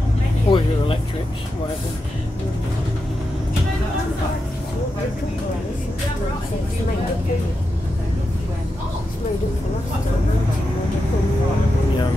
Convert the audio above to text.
Or your electrics, whatever. It's made up for last time. Yeah.